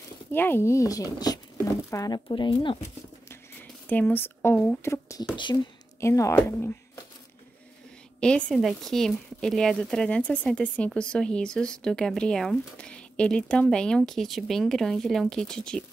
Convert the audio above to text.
E aí, gente, não para por aí, não. Temos outro kit enorme. Esse daqui, ele é do 365 Sorrisos, do Gabriel. Ele também é um kit bem grande, ele é um kit de